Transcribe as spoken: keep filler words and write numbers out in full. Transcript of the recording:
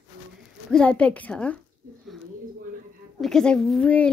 Because I begged her. Because I really.